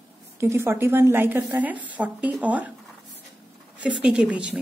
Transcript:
क्योंकि 41 लाई करता है 40 और 50 के बीच में।